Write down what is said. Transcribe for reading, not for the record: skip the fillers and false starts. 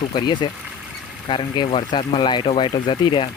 કરીએ છીએ, કારણ કે વરસાદમાં લાઇટો બાઇટો જતી રહે.